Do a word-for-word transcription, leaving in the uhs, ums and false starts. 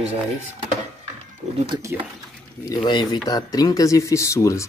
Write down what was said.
Usar esse produto aqui, ó. Ele vai evitar trincas e fissuras.